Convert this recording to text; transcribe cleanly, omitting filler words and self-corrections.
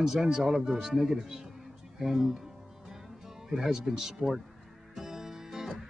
Transcends all of those negatives, and it has been sport.